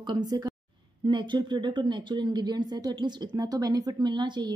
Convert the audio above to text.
कम से कम natural product और natural ingredients है तो एटलीस्ट इतना तो बेनिफिट मिलना चाहिए।